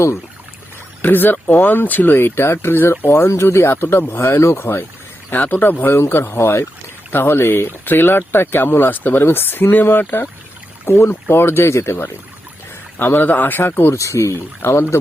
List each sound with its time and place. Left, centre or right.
1.0 s speech: left
3.1 s speech: left
4.2 s speech: left
4.6 s speech: left
5.3 s speech: left
6.1 s speech: left
13.9 s speech: left
14.7 s speech: left